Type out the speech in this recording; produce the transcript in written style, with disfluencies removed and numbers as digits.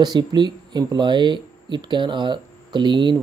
Simply imply it can clean.